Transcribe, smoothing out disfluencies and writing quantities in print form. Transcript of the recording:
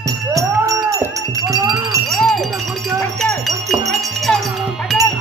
ஏய், இந்த.